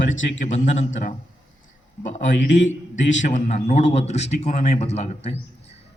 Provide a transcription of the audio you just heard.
ಪರಿಚಯಕ್ಕೆ ಬಂದ ನಂತರ ಇಡೀ ದೇಶವನ್ನು ನೋಡುವ ದೃಷ್ಟಿಕೋನನೇ ಬದಲಾಗುತ್ತೆ.